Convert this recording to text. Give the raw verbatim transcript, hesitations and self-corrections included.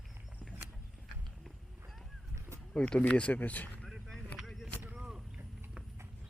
ওই তো বিএসএফ আছে।